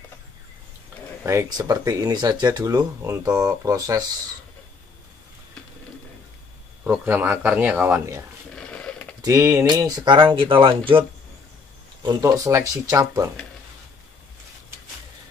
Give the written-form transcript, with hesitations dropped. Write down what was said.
Baik, seperti ini saja dulu untuk proses program akarnya kawan ya. Jadi ini sekarang kita lanjut untuk seleksi cabang.